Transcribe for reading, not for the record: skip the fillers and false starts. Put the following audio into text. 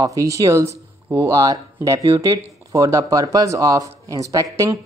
Officials who are deputed for the purpose of inspecting.